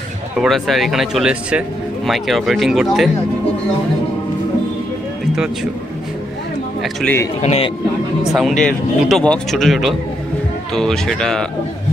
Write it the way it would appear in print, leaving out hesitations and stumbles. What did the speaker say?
ওরা স্যার এখানে চলে এসছে মাইকের অপারেটিং করতে, দেখতে পাচ্ছ। অ্যাকচুয়ালি এখানে সাউন্ডের দুটো বক্স ছোট ছোট, তো সেটা।